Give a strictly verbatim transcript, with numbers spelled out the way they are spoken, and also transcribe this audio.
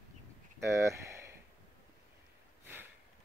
Uh,